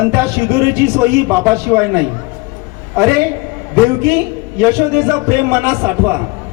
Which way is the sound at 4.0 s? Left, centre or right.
Right.